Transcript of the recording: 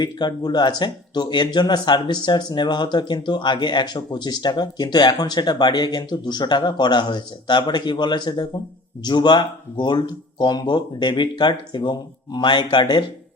কার্ডগুলো আছে, তো এর জন্য সার্ভিস চার্জ নেওয়া হতো কিন্তু আগে 125 টাকা, কিন্তু এখন সেটা বাড়িয়ে কিন্তু 200 টাকা করা হয়েছে। তারপরে কি বলা হয়েছে দেখুন, যুবা gold combo debit card এবং মাই কার্ডের।